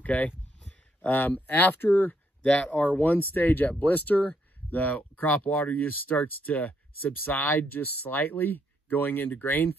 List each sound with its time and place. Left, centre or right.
0.0 s speech: left
2.4 s speech: left